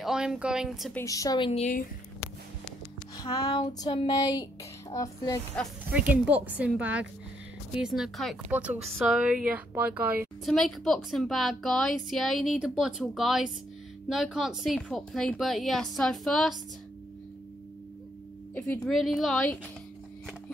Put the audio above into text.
I'm going to be showing you how to make a friggin' boxing bag using a Coke bottle. So yeah, bye guys. To make a boxing bag, guys, yeah, you need a bottle, guys. No, can't see properly, but yeah, so first, if you'd really like, you